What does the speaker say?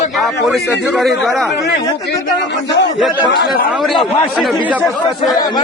આ પોલીસ અધિકારી દ્વારા એક પક્ષને સાંવરી અને બીજા પક્ષ સાથે.